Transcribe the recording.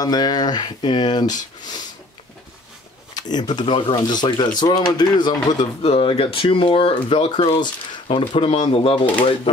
On there, and you put the Velcro on just like that. So what I'm going to do is I'm going to put the, I got two more Velcros. I'm going to put them on the level right.